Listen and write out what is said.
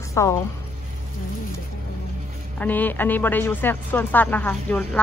สอง อันนี้บ่ได้อยู่สวนสัตว์นะคะ อยู่